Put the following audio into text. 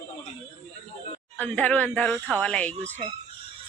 અંધારું અંધારું થવા લાગ્યું છે.